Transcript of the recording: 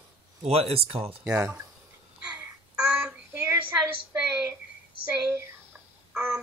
What is called? Yeah. Here's how to say.